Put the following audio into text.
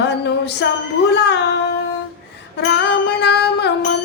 म्हणू शंभूला, राम नाम.